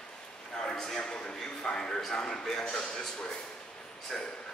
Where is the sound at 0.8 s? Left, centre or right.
Centre.